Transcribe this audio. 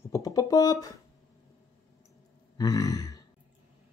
Hop, hop, hop, hop, hop.